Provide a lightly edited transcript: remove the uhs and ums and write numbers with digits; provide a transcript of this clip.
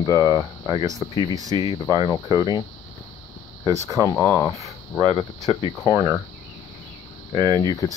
The, I guess the PVC, the vinyl coating, has come off right at the tippy corner, and you could